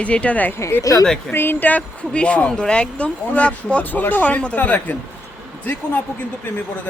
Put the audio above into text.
এই যে এটা দেখেন, এই এটা দেখেন। প্রিন্টটা খুবই সুন্দর, একদম পুরো পছন্দ হওয়ার মতো। দেখেন, যে কোনো আপু কিন্তু প্রেমে পড়ে।